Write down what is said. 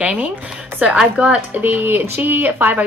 Gaming. So I got the G502.